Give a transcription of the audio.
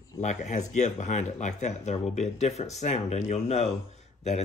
Like it has give behind it like that. There will be a different sound and you'll know that.